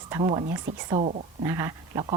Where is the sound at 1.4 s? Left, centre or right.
Centre.